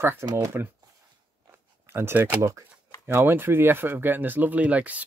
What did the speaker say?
Crack them open and take a look. You know, I went through the effort of getting this lovely like